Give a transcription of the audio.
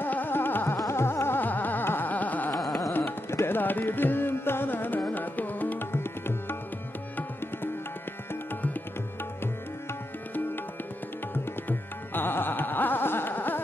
De la di dim ta na na na to.